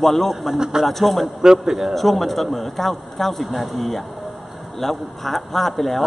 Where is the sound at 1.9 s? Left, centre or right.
Centre.